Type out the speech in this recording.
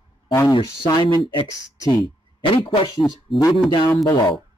on your Simon XT. Any questions, leave them down below.